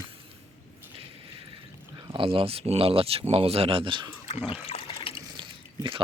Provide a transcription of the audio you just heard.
Az az bunlar da çıkmak üzeredir. Bunlar.